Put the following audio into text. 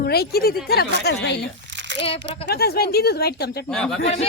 રહી કીધી હતી ખરા પ્રકાશભાઈને. પ્રકાશભાઈને દીધું હતું વાટકામ ચટણી.